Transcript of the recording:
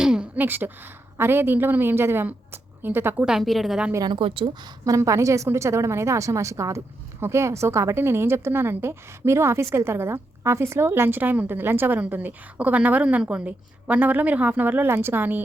Next, అరే దీంట్లో మనం ఏం చదివాం, ఇంత తక్కువ టైం పీరియడ్ కదా అని మీరు అనుకోవచ్చు. మనం పని చేసుకుంటూ చదవడం అనేది ఆషామాషి కాదు. ఓకే, సో కాబట్టి నేను ఏం చెప్తున్నానంటే, మీరు ఆఫీస్కి వెళ్తారు కదా, ఆఫీస్లో లంచ్ టైం ఉంటుంది, లంచ్ అవర్ ఉంటుంది. ఒక 1 అవర్ ఉందనుకోండి, 1 అవర్లో మీరు హాఫ్ అన్ అవర్లో లంచ్ కానీ